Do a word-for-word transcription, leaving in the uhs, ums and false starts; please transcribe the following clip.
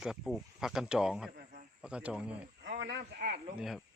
ก็ปลูกผักกันจองครับผักกันจองย่อย เอาน้ำสะอาดลง นี่ครับ